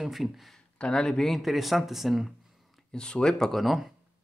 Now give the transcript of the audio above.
En fin, canales bien interesantes en su época, ¿no?